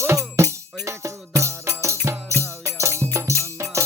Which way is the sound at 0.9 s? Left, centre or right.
Right.